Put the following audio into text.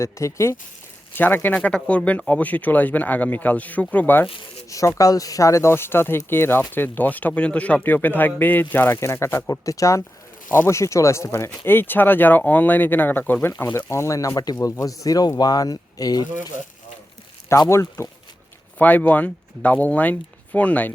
থেকে। যারা কেনাকাটা করবেন অবশ্যই চলে আসবেন আগামীকাল শুক্রবার সকাল 10:30 থেকে রাত্রে 10টা পর্যন্ত শপটি ওপেন থাকবে। যারা কেনাকাটা করতে চান অবশ্যই চলে আসতে পারেন। এই ছাড়া যারা অনলাইনে কেনাকাটা করবেন, আমাদের অনলাইন নাম্বারটি বলবো 01822519949।